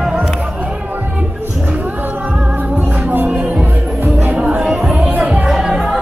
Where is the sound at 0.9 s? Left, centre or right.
Right.